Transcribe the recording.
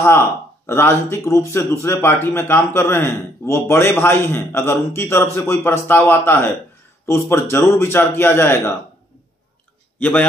राजनीतिक रूप से दूसरे पार्टी में काम कर रहे हैं, वो बड़े भाई हैं, अगर उनकी तरफ से कोई प्रस्ताव आता है तो उस पर जरूर विचार किया जाएगा। ये बयान।